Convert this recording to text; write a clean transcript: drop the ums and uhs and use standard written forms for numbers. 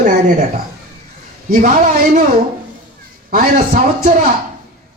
ఆడాడట. ఇవాళ ఆయన సంవత్సర.